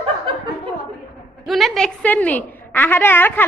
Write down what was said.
গুনে দেখছেন নি? আহারে আর।